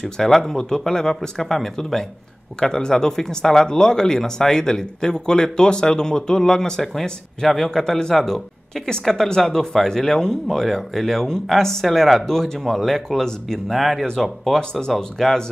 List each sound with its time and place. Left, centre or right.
0.0 s speech: centre
13.7 s speech: centre
14.6 s speech: centre